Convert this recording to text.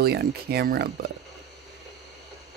Really on camera, but.